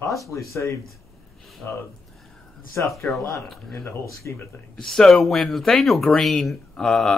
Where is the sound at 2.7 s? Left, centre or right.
Left.